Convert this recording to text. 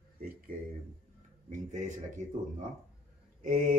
Es que me interesa la quietud, ¿no?